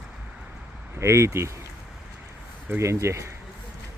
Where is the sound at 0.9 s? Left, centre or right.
Right.